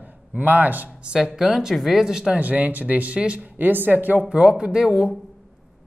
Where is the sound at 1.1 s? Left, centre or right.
Centre.